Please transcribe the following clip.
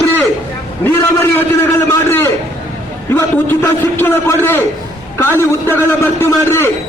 ನೀರಾವರಿ ಯೋಜನೆಗಳು ಮಾಡ್ರಿ, ಇವತ್ತು ಉಚಿತ ಶಿಕ್ಷಣ ಕೊಡ್ರಿ, ಖಾಲಿ ಹುದ್ದೆಗಳ ಭರ್ತಿ ಮಾಡ್ರಿ.